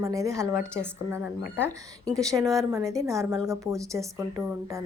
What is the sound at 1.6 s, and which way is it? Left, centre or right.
Speech, centre.